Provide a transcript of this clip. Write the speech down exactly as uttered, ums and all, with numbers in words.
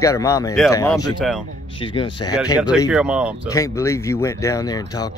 Got her mama in town. she, Yeah, mom's in town. She's gonna say, I can't believe take care of mom. So. Can't believe you went down there and talked.